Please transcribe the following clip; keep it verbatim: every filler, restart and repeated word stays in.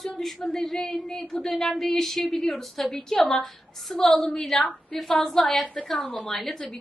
Düşmelerini bu dönemde yaşayabiliyoruz tabii ki ama sıvı alımıyla ve fazla ayakta kalmamayla tabii.